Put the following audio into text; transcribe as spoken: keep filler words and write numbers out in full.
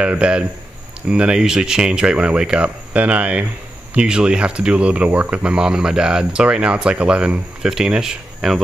Out of bed, and then I usually change right when I wake up. Then I usually have to do a little bit of work with my mom and my dad. So right now it's like eleven fifteen-ish, and a